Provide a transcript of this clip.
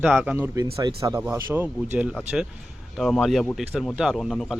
আকানুর বিন সাইদ সাদাবাহার সহ গুজেল আছে, তারপর মারিয়া বুটিক্সের মধ্যে আর অন্যান্য।